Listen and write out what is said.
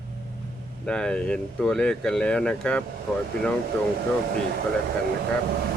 ได้เห็นตัวเลขกันแล้วนะครับ ขอให้พี่น้องจงโชคดีก็แล้วกันนะครับ